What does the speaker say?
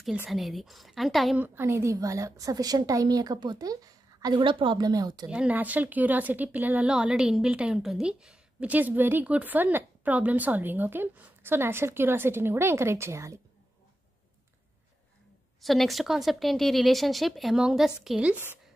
Skills అనేది. And time అనేది ఇవ్వాలి. సఫిషియంట్ టైం ఇవ్వకపోతే అది కూడా ప్రాబ్లమే అవుతుంది. And natural curiosity పిల్లలలో ఆల్రెడీ ఇన్బిల్ట్ అయి ఉంటుంది, which is very good for problem solving. Okay, so natural క్యూరియాసిటీని కూడా ఎంకరేజ్ చేయాలి. So next concept ఏంటి? Relationship among the skills.